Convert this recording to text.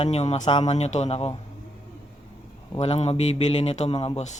Nyo, masama nyo to, nako. Walang mabibili nito mga boss.